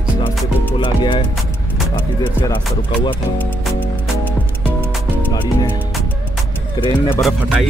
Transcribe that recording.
इस रास्ते को खोला गया है, काफ़ी देर से रास्ता रुका हुआ था। गाड़ी ने, क्रेन ने बर्फ़ हटाई।